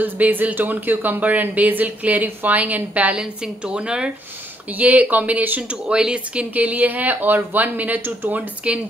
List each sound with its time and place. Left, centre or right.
0.0 s speech: right
3.6 s speech: centre
4.7 s speech: right
5.6 s speech: right
8.6 s speech: right